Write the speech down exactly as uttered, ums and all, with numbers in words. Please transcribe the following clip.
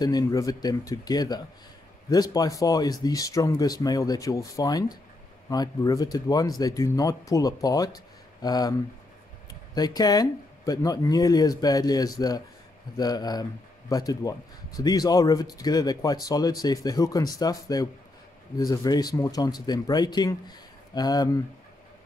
And then rivet them together. This by far is the strongest mail that you'll find, right? Riveted ones, they do not pull apart. Um, they can, but not nearly as badly as the, the um, butted one. So these are riveted together, they're quite solid, so if they hook on stuff, they, there's a very small chance of them breaking. Um,